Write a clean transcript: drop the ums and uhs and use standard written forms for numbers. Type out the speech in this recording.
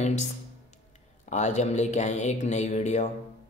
Friends, आज हम लेके आए एक नई वीडियो।